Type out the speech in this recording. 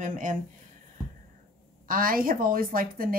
him, and I have always liked the